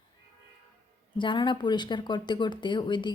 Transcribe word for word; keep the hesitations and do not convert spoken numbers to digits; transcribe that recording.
জানালা পরিষ্কার করতে করতে ওইদিকে।